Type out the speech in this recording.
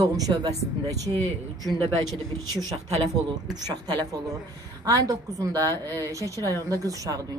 Doğum şöbəsindəki gündə bəlkə də bir-iki uşaq tələf olur, üç uşaq tələf olur. Ayın 9-unda Şəki rayonunda qız uşağı dünyaya.